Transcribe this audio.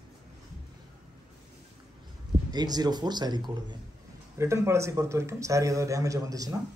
804 saree கோடுங்க. Return policy பொறுத்த வரைக்கும் சாரீ ஏதாவது டேமேஜாக வந்துச்சுன்னா.